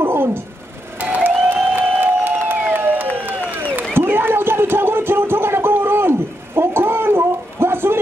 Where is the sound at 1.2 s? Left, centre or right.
Right.